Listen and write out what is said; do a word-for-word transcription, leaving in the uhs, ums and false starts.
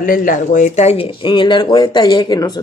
El largo de talle. En el largo de talle que nosotros